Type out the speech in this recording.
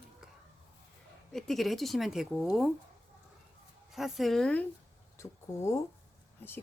빼뜨기를 해주시면 되고, 사슬 두 코 하시고.